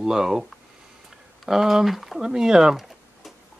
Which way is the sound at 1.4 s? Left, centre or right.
Centre.